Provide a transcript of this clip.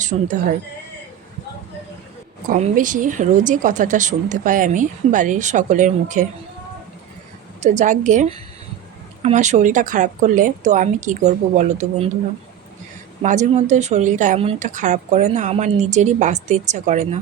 শুনতে হয়। কম বেশি রোজই কথাটা শুনতে পাই আমি বাড়ির সকলের মুখে। তো যাকগে, আমার শরীরটা খারাপ করলে তো আমি কি করব বলো তো বন্ধুরা? মাঝে মধ্যে শরীরটা এমনটা খারাপ করে না, আমার নিজেরই বাঁচতে ইচ্ছা করে না।